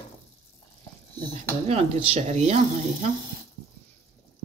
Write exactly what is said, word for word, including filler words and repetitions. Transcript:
دابا حبابي غندير الشعرية، ها هي.